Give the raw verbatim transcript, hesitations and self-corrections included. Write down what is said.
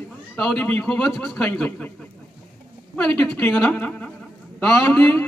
Daudi bikoba chikskaingjok. Mai ke chikengana. Daudi.